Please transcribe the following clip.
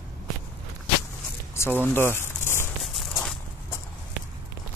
Салондо.